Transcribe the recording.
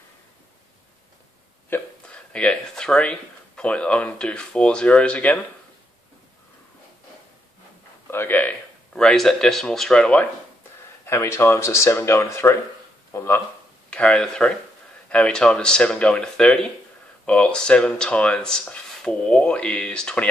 Yep. Okay, 3 point, I'm going to do 4 zeros again. Okay, raise that decimal straight away. How many times does 7 go into 3? Well, none. Carry the 3. How many times does 7 go into 30? Well, 7 times 4 is 28.